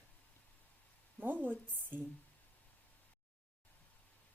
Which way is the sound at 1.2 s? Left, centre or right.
Right.